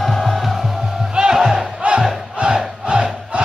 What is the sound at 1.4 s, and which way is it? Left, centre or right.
Crowd, centre.